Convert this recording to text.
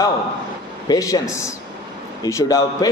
Patience. You should have patience.